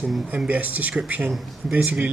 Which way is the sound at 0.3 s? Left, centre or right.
Centre.